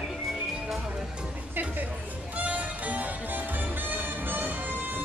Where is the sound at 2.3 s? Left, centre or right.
Right.